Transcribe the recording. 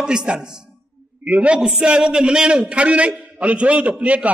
45. એવો ગુસ્સો આવ્યો કે મને એને ઉઠાડ્યું નહીં અને જોયું તો પ્લે.